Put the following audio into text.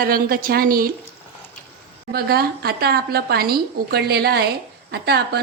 रंग छान येईल. बघा, आता आपलं पाणी उकळलेलं आहे. आता आपण